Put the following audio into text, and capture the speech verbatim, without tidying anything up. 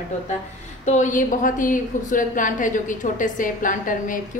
होता है। तो ये बहुत ही खूबसूरत प्लांट है जो कि छोटे से प्लांटर में।